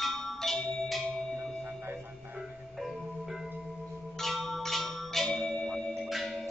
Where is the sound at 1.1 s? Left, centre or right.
Centre.